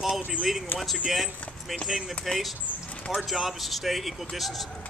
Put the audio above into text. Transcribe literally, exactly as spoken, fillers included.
Paul will be leading once again, maintaining the pace. Our job is to stay equal distance.